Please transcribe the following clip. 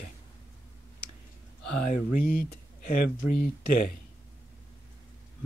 I read every day.